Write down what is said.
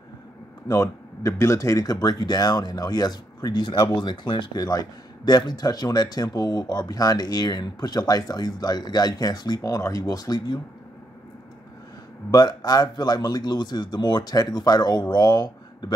You know, debilitating, could break you down. And he has pretty decent elbows in the clinch, could like definitely touch you on that temple or behind the ear and put your lights out. He's like a guy you can't sleep on, or he will sleep you. But I feel like Malik Lewis is the more technical fighter overall.